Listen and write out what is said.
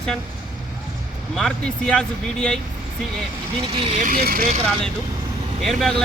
Maruti Ciaz VDI. దీనికి ABS brake రాలేదు. Air bag.